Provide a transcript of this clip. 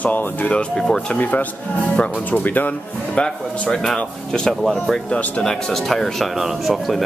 And do those before Timmyfest. Front ones will be done. The back ones right now just have a lot of brake dust and excess tire shine on them, so I'll clean that.